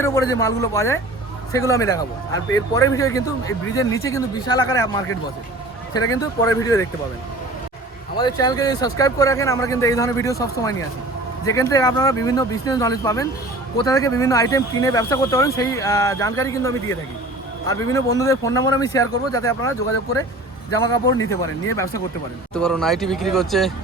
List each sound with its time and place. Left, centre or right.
0.0 s speech: centre
6.1 s speech: centre
8.1 s speech: centre
21.2 s speech: centre